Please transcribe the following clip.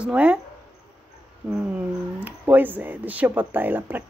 Não é? Pois é, deixa eu botar ela pra